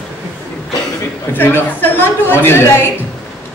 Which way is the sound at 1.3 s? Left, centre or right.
Left.